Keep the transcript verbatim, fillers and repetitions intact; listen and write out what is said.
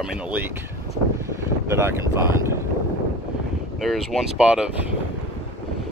I mean a leak that I can find. There is one spot of